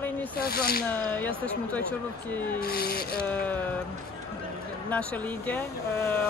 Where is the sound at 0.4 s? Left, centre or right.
Left.